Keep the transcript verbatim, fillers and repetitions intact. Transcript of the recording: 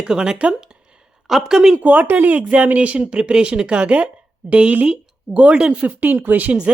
வணக்கம். Upcoming quarterly examination ப்ரிப்பரேஷனுக்காக daily golden fifteen கொஷின்ஸை.